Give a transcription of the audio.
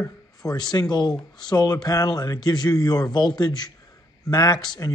For a single solar panel, and it gives you your voltage max and